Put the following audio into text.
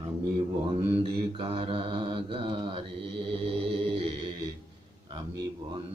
আমি বন্দি কারাগারে, আমি।